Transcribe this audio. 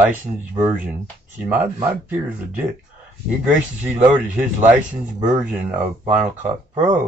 Licensed version. See, my computer's legit. He graciously loaded his licensed version of FinalCut Pro.